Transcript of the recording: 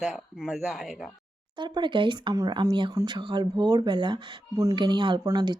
मज़ा आएगा। তারপরে গাইস আমি এখন সকাল ভোরবেলা বোনকে নিয়ে আলপনা দিচ্ছি।